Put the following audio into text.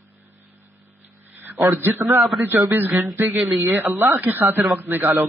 और जितना अपने 24 घंटे के लिए अल्लाह की खातिर वक्त निकालोगे।